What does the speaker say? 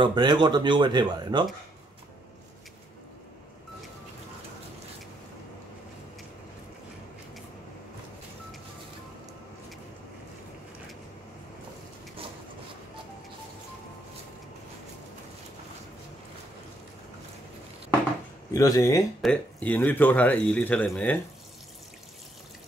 ဘရဲကောတစ်မျိုးပဲထည့်ပါတယ်နော်။ပြီးလို့ရှိရင်ရေနွေးဖြောထားတဲ့အရည်လေးထည့်လိုက်မယ်။